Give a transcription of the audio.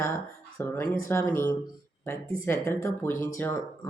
సుబ్రహ్మణ్య స్వామిని భక్తి శ్రద్ధలతో పూజించడం.